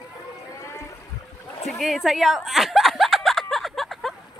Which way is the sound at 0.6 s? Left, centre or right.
Left.